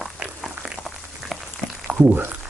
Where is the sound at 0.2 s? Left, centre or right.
Centre.